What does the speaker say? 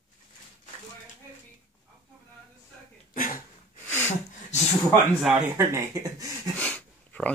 Just runs out here naked. Probably.